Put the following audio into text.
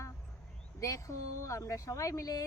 দেখো আমরা সবাই মিলে।